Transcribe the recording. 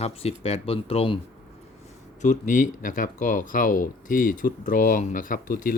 ครับ 18 บนตรง ชุดนี้นะครับก็เข้าที่ชุดรองนะครับชุดที่